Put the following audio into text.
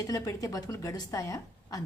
చేతిలో పెడితే బతుకులు గడుస్తాయా? అంది.